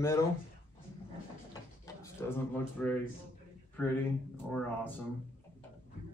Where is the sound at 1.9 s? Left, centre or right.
Centre.